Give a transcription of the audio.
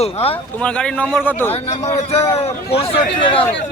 হ্যাঁ? তোমার গাড়ির নম্বর কত? নাম্বার হচ্ছে 6511।